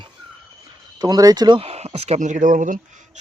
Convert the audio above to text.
তো বন্ধুরা, এই ছিল আজকে আপনাদেরকে দেওয়ার মতন।